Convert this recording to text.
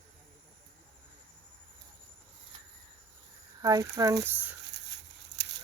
Hi friends.